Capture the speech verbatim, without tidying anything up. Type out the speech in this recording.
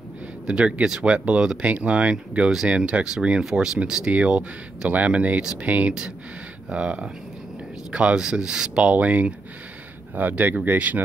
The dirt gets wet below the paint line, goes in, takes the reinforcement steel, delaminates paint, uh, causes spalling, uh, degradation.